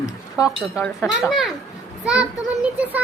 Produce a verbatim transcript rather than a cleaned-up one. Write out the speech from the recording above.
শক্ত তাহলে সস্তা। সাপ তোমার নিচে।